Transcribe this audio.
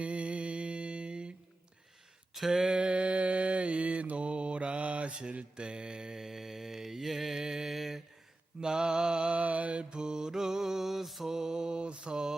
죄인 오라실 때에 날 부르소서.